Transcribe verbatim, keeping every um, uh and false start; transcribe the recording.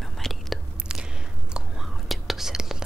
Meu marido com o áudio do celular.